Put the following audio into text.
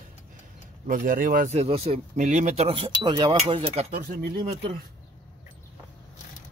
Los de arriba es de 12 milímetros, los de abajo es de 14 milímetros.